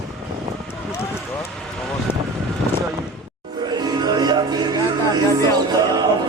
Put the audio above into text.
Україна, я твій вірний солдат.